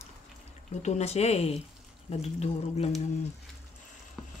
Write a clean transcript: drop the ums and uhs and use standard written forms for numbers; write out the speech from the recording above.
Luto na siya eh. Nadudurog lang yung.